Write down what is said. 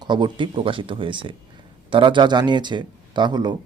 খবরটি প্রকাশিত হয়েছে। তারা যা জানিয়েছে তা হলো,